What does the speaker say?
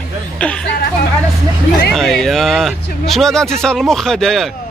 اييه شنو هذا انتصار المخ هذا ياك؟